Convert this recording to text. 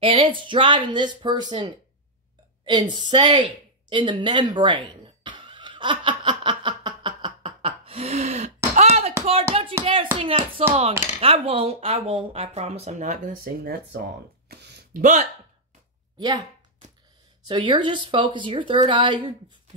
And it's driving this person insane in the membrane. Oh, the cord, don't you dare sing that song. I won't. I promise I'm not going to sing that song. But, yeah. So you're just focused. Your third eye, you're